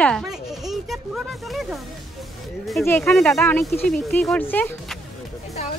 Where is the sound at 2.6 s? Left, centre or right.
Centre.